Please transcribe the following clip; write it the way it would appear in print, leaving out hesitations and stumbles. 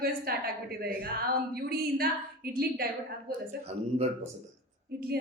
Start ಆಗ್ಬಿಟ್ಟಿದೆ ಈಗ. ಆ ಒಂದು ಬ್ಯೂಟಿಯಿಂದ ಇಡ್ಲಿಗೆ ಡೈವರ್ಟ್ ಆಗ್ಬೋದಾ ಸರ್? 100%. ಇಡ್ಲಿ.